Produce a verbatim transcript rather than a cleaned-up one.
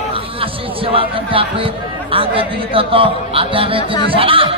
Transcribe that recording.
Masih sewalkan David, angkat tinggi Toto, ada Reti di sana.